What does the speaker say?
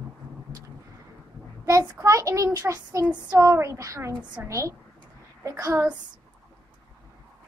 There's quite an interesting story behind Sunny because